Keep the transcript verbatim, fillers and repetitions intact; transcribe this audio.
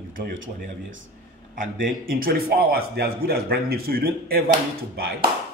You've done your two and a half years. And then in twenty-four hours, they're as good as brand new. So you don't ever need to buy.